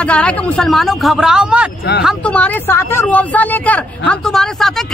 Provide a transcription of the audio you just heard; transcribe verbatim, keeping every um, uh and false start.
जा रहा है कि मुसलमानों घबराओ मत, हम तुम्हारे साथ हैं, रूह अफ़ज़ा लेकर हम तुम्हारे साथ हैं।